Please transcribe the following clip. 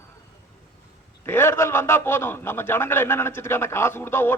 தேர்தல் வந்தா போதும், நம்ம ஜனங்களை என்ன நினைச்சிட்டு இருக்காங்க, காசு கொடுத்தா ஓட்டு.